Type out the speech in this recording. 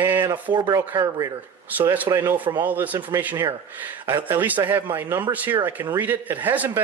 And a 4-barrel carburetor. So that's what I know from all this information here. At least I have my numbers here. I can read it. It hasn't been